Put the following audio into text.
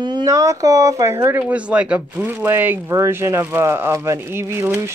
Knockoff. I heard it was like a bootleg version of an Eeveelution.